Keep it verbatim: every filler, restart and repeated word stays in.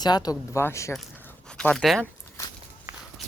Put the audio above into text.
Десяток два ще впаде.